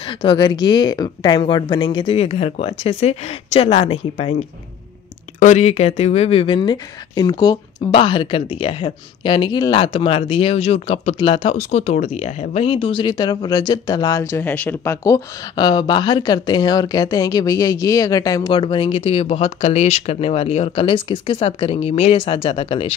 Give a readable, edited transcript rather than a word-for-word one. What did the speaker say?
तो अगर ये टाइम गॉड बनेंगे तो ये घर को अच्छे से चला नहीं पाएंगे। और ये कहते हुए विविन ने इनको बाहर कर दिया है, यानी कि लात मार दी है, जो उनका पुतला था उसको तोड़ दिया है। वहीं दूसरी तरफ रजत दलाल जो है शिल्पा को बाहर करते हैं और कहते हैं कि भैया ये अगर टाइम गॉड बनेंगे तो ये बहुत कलेश करने वाली है, और कलेश किसके साथ करेंगी, मेरे साथ ज़्यादा कलेश।